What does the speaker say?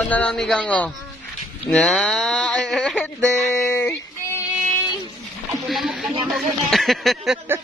Na lang ni Gang, oh. Na, birthday!